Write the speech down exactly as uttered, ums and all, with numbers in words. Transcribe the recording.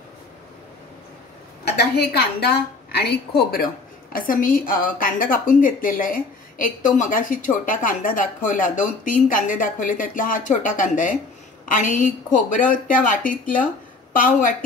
आता हे कांदा आणि खोबरं असं मी कांदा कापून घेतलेला आहे. एक तो मगाशी छोटा कांदा दाखवला, दोन तीन कांदे दाखवले, त्यातला हा छोटा कांदा आहे. आणि खोबरं त्या वाटीतलं पाव वाटी.